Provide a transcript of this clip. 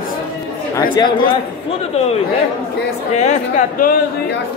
Aqui é o Riacho Fundo 2, né? QS14.